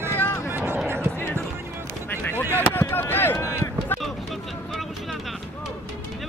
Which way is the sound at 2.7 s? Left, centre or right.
Left.